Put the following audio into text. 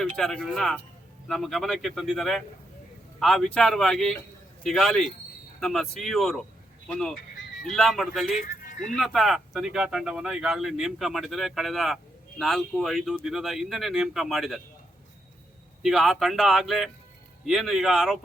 ವಿಚಾರಗಳನ್ನ ನಮ್ಮ ಗಮನಕ್ಕೆ ತಂದಿದ್ದಾರೆ. ಆ ವಿಚಾರವಾಗಿ ಈಗಾಗಲೇ ನಮ್ಮ CEO ಅವರು ಒಂದು ಜಿಲ್ಲಾ ಮಟ್ಟದಲ್ಲಿ ಉನ್ನತ ತನಿಖಾ ತಂಡವನ್ನು ಈಗಾಗಲೇ ನೇಮಕ ಮಾಡಿದ್ದಾರೆ. ಕಳೆದ 4-5 ದಿನದ ಹಿಂದೆಯೇ ನೇಮಕ ಮಾಡಿದ್ದಾರೆ. ಈಗ ಆ ತಂಡ ಆಗಲೇ ಏನು ಈಗ ಆರೋಪ.